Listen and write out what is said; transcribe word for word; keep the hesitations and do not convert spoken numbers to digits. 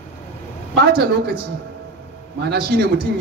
Ɓata lokaci ma'ana shine mutum.